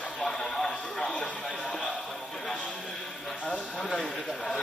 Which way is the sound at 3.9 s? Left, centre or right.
Centre.